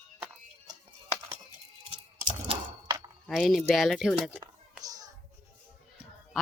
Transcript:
आईने ब्याला ठेवल्यात.